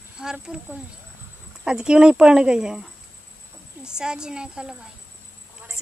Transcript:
Harpur colony. आज क्यों नहीं पढ़ने गई है? सर जी नहीं खल भाई।